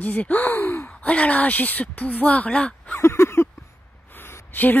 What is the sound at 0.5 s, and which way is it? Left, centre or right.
Gasp, left.